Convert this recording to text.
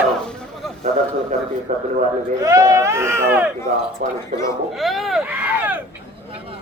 ప్రదర్శన కమిటీ సభ్యులు వారిని వేదిక ఆహ్వానిస్తున్నాము.